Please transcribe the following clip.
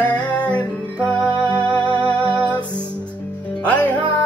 Tempest. I